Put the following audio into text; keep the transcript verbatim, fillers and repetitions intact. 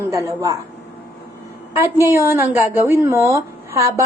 Dalawa. At ngayon, ang gagawin mo, habang